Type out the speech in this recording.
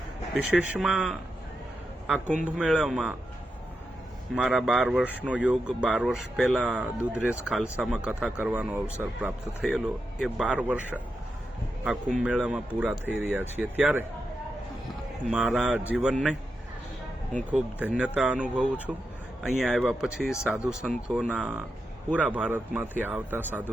વિશેષમાં આ કુંભ મેળામાં મારા 12 વર્ષનો યોગ, 12 વર્ષ પહેલાં દુધરેજ ખાલસામાં કથા કરવાનો અવસર પ્રાપ્ત થયેલો, એ 12 વર્ષ આ કુંભ મેળામાં પૂરા થઈ રહ્યા છીએ ત્યારે મારા જીવનને હું ખૂબ ધન્યતા અનુભવું છું. અહીંયા આવ્યા પછી સાધુ સંતોના, પૂરા ભારતમાંથી આવતા સાધુ.